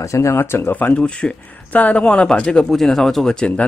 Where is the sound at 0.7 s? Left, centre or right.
Left.